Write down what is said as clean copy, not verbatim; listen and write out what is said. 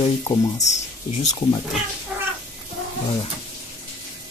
Commence jusqu'au matin. Voilà.